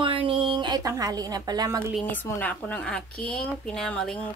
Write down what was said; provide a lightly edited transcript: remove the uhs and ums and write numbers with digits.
Morning! Ay, tanghali na pala. Maglinis muna ako ng aking pinamaling.